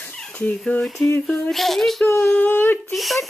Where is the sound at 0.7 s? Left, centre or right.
Left.